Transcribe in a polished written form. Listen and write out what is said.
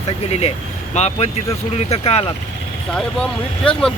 केलेली आहे. मग आपण तिथं सोडून इथं का आलात? साहेब, मी तेच म्हणतो.